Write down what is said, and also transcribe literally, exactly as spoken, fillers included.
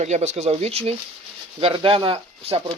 Як я би сказав, вічний. Гардена вся.